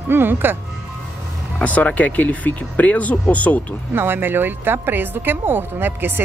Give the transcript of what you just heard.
Nunca. A senhora quer que ele fique preso ou solto? Não, é melhor ele estar preso do que morto, né? Porque se